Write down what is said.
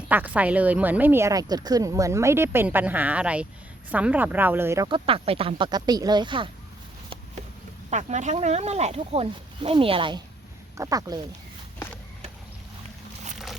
ตักใส่เลยเหมือนไม่มีอะไรเกิดขึ้น เหมือนไม่ได้เป็นปัญหาอะไรสำหรับเราเลย เราก็ตักไปตามปกติเลยค่ะ ตักมาทั้งน้ำนั่นแหละทุกคนไม่มีอะไร ก็ตักเลย